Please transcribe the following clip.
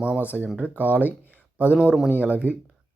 அமாவாசை அன்று காலை 11 மணி அளவில்.